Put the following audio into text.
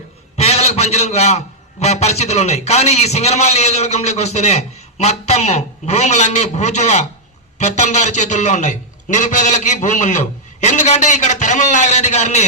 పేదలకు పంచడం పరిస్థితులు ఉన్నాయి. కానీ ఈ సింగనమల నియోజకవర్గంలోకి వస్తేనే మొత్తము భూములన్నీ భూజువ పెత్తందారి చేతుల్లో ఉన్నాయి, నిరుపేదలకి భూములు లేవు. ఎందుకంటే ఇక్కడ తిరుమల నాగిరెడ్డి గారిని